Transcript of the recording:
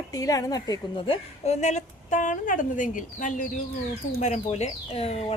ചട്ടിയിലാണ് നട്ടേക്കുന്നത്. നിലത്താണ് നടുന്നതെങ്കിൽ നല്ലൊരു പൂമരം പോലെ.